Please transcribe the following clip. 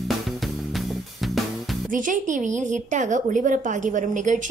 விஜய் டிவியில் ஹிட்டாக ஒளிபரப்பாகி வரும் நிகழ்ச்சி.